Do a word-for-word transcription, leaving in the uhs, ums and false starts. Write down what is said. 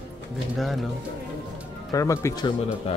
Ganda, no? Pero mag-picture muna tayo.